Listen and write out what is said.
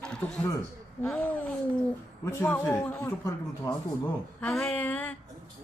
이쪽 팔을. 오. 그렇지, 그렇지. 이쪽 팔을 좀 더 안쪽으로 넣어. 아가야.